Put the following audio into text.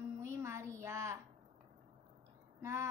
Menemui Maria. Nah,